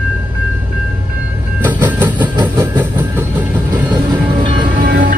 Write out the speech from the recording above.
(no speech)